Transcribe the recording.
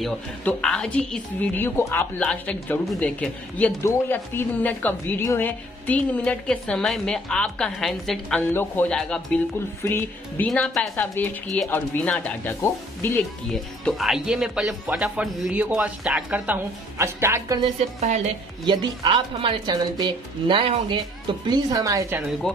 हो। तो आज ही इस वीडियो को आप लास्ट तक जरूर देखें। ये 2 या 3 मिनट का वीडियो है। 3 मिनट के समय में आपका हैंडसेट अनलॉक हो जाएगा बिल्कुल फ्री, बिना पैसा वेस्ट किए और बिना डाटा को डिलीट किए। तो आइए मैं पहले फटाफट वीडियो को स्टार्ट करता हूं। स्टार्ट करने से पहले यदि आप हमारे चैनल पे नए होंगे तो प्लीज हमारे चैनल को